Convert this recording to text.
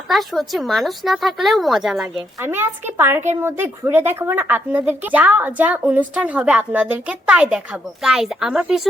বাতাস হচ্ছে, মানুষ না থাকলেও মজা লাগে। আমি আজকে পার্কের মধ্যে ঘুরে দেখাবো না আপনাদেরকে, যা যা অনুষ্ঠান হবে আপনাদেরকে তাই দেখাবো। গাইজ, আমার পিছনে।